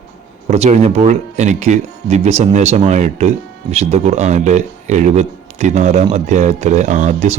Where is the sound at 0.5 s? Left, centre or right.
Right.